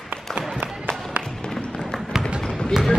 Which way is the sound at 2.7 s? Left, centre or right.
Centre.